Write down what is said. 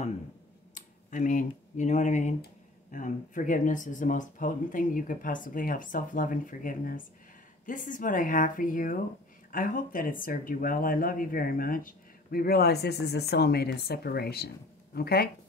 I mean, you know what I mean? Forgiveness is the most potent thing you could possibly have. Self-love and forgiveness. This is what I have for you. I hope that it served you well. I love you very much. We realize this is a soulmate in separation. Okay?